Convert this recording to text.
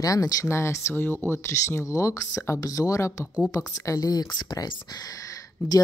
Начиная свой утренний влог с обзора покупок с AliExpress.